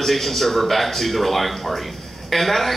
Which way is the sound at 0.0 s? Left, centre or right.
Centre.